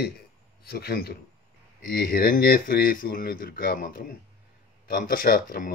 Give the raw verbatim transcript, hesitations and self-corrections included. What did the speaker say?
సుఖింతురు. ఈ హిరణ్యేశ్వరి శూలిని దుర్గా మంత్రము తంత్రశాస్త్రమును.